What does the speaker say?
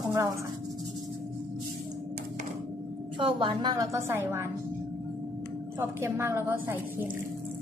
ของเราค่ะ ชอบหวานมากแล้วก็ใส่หวาน ชอบเค็มมากแล้วก็ใส่เค็ม